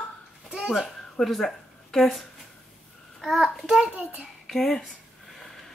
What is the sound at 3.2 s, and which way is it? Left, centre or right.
Speech, centre.